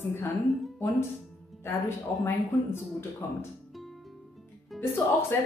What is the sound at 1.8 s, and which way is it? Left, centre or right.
Speech, left.